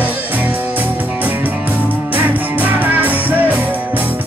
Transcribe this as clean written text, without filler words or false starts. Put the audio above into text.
That's what I said.